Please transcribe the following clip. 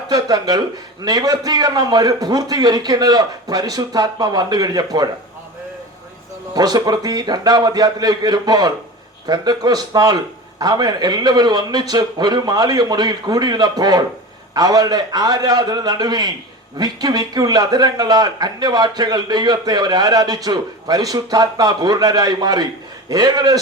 വാഗ്ദത്തങ്ങൾ നിവർത്തീകരണം പൂർത്തീകരിക്കുന്നത് പരിശുദ്ധാത്മാ വന്നു കഴിഞ്ഞപ്പോഴാണ്. അപ്പോസ്തലപ്രവൃത്തി രണ്ടാം അധ്യായത്തിലേക്ക് വരുമ്പോൾ പെന്തക്കോസ്ത് നാൾ, ആമേൻ, എല്ലാവരും ഒന്നിച്ച് ഒരു മാളിക മുറിയിൽ കൂടിയിരുന്നപ്പോൾ അവരുടെ ആരാധന നടുവിൽ വിക്കു വിക്കുള്ള അധരങ്ങളാൽ അന്യഭാഷകൾ ദൈവത്തെ അവർ ആരാധിച്ചു. പരിശുദ്ധാത്മാ പൂർണ്ണരായി മാറി. ഏകദേശം.